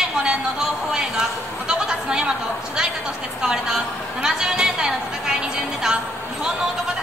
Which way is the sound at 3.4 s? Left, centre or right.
Centre.